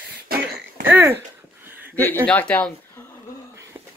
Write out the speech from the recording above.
Dude, you knocked down.